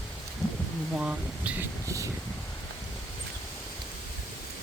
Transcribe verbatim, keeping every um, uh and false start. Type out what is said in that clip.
One, two.